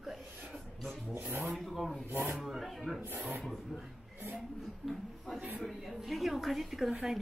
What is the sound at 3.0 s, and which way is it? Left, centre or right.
Speech, right.